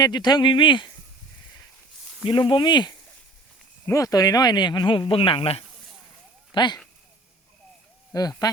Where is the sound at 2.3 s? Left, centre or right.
Left.